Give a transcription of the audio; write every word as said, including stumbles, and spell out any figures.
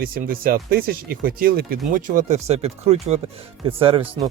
вісімдесят тисяч і хотіли підмучувати, все підкручувати під сервісну.